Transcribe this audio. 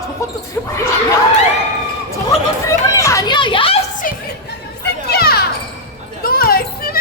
저것도 트래블링 아니야? 저것도 트래블링 아니야? 야, 씨! 이 새끼야! 너.